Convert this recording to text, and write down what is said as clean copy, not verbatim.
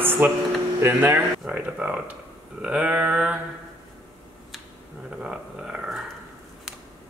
Slip it in there, right about there, right about there.